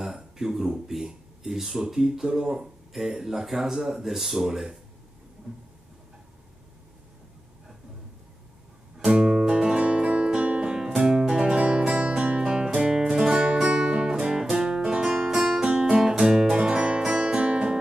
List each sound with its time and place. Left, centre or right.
0.0 s speech: centre
5.5 s vehicle: centre
9.1 s music: centre
14.8 s music: right